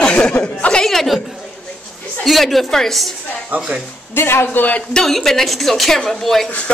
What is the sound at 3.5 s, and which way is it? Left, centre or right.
Speech, right.